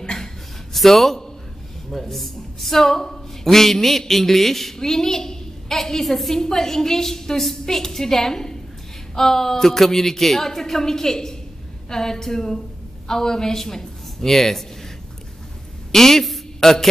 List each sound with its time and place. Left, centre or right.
0.0 s a sound: centre
0.7 s a woman's voice: centre
15.9 s a man's voice: centre